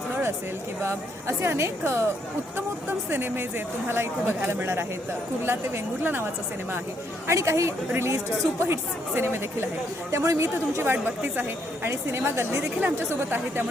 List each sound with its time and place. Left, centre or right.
0.8 s speech: right
3.1 s a woman's voice: right
7.3 s speech: right